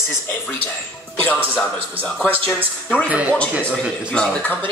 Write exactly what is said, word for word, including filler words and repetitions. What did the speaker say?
Every day. It answers our most bizarre questions. You're even watching Okay, okay, okay, this video using the it's loud. company.